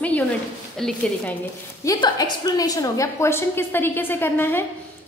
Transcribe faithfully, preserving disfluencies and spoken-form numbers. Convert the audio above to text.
Unit लिख के दिखाएंगे। ये तो एक्सप्लेनेशन हो गया। अब क्वेश्चन किस तरीके से करना है?